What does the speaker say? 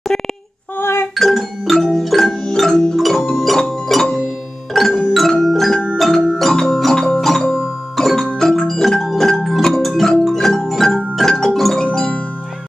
3, 4.